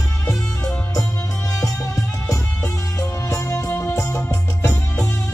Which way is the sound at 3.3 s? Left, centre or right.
Left.